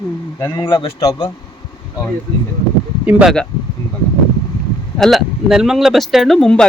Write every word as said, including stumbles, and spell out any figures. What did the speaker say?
Nelamangala bus stop ಹಿಂದೆ. ಹಿಂಭಾಗ. ಹಿಂಭಾಗ. ಅಲ್ಲ, ನೆಲಮಂಗಲ ಬಸ್ ಸ್ಟ್ಯಾಂಡು ಮುಂಭಾಗ.